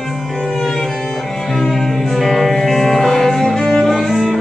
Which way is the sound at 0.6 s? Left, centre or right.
Centre.